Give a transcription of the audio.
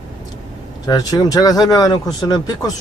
자, 지금 제가 설명하는 코스는 B코스.